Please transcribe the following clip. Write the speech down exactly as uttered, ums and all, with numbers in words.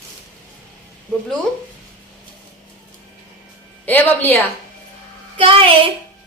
बबलू, ए बबलिया. काय?